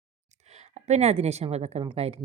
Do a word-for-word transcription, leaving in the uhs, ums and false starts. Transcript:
പിന്നെ അതിനുശേഷം അതൊക്കെ നമുക്ക് അരിഞ്ഞ്.